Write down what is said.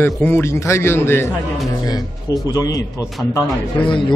고무 링 타입이었는데 링 타입이었는데 지금 그 고정이 더 단단하게. 그러면.